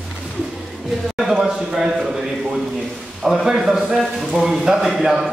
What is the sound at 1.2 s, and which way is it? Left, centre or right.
Speech, centre.